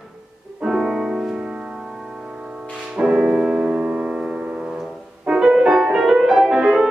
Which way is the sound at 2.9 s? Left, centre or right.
Centre.